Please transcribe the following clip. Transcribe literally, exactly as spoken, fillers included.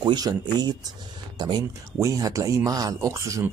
Equation تمانية، تمام، وهتلاقيه مع الأكسجين.